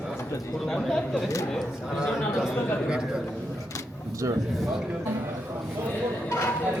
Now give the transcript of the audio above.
చూడండి.